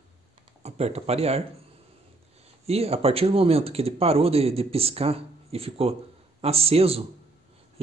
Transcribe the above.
Aperta parear. E a partir do momento que ele parou de piscar e ficou aceso,